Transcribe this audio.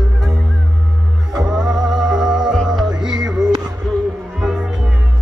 For heroes prove.